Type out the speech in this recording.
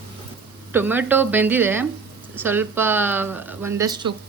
Tomato ಬೆಂದಿದೆ ಸ್ವಲ್ಪ, ಒಂದಷ್ಟು.